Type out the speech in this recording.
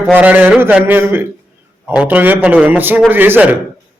పోరాడారు. దాని మీద అవతల పలు విమర్శలు కూడా చేశారు.